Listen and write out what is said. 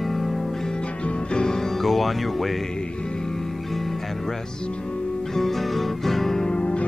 Go on your way and rest.